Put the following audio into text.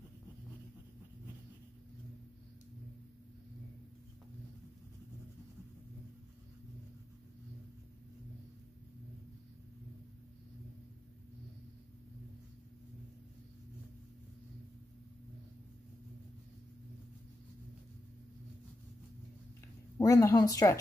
We're in the home stretch.